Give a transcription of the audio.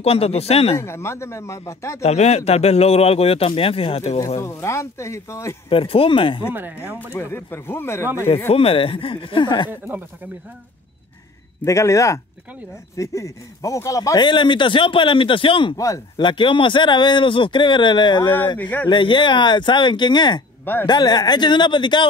¿Cuántas docenas? Mándeme bastante. Tal vez logro algo yo también, fíjate vos. Desodorantes y todo. Perfume. Pues sí, perfume. Perfume. No, esta camisa. De calidad. De calidad. Sí. Vamos a buscar la vaca. La imitación, pues, la imitación. ¿Cuál? La que vamos a hacer, a veces los suscribers le llegan, saben quién es. Dale, échense una platicada.